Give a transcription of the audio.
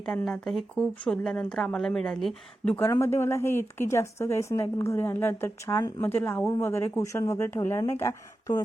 त्यांना. तर हे खूप शोधल्यानंतर आम्हाला मिळाली दुकानामध्ये. मला हे इतकी जास्त काहीच नाही, पण घरी आणल्यानंतर छान म्हणजे लावून वगैरे कुशन वगैरे ठेवल्यावर नाही का थोडं.